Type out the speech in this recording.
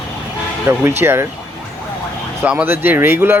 এটা হুইল চেয়ারের। তো আমাদের যে রেগুলার